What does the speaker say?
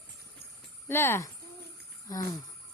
അല്ലേ? ആ.